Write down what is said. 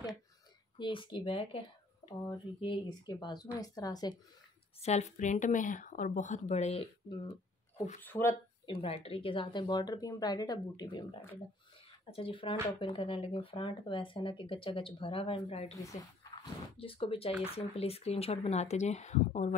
है। ये इसकी बैक है और ये इसके बाजू में इस तरह से सेल्फ प्रिंट में है और बहुत बड़े खूबसूरत एम्ब्रॉयडरी के साथ है। बॉर्डर भी एम्ब्रॉयडर्ड है, बूटी भी एम्ब्रॉयडर्ड है। अच्छा जी, फ्रंट ओपन करने लगे। फ्रंट तो ऐसा है ना कि गच्चा गच भरा हुआ है एम्ब्रॉयडरी से। जिसको भी चाहिए सिंपली स्क्रीनशॉट बनाते जाएँ और।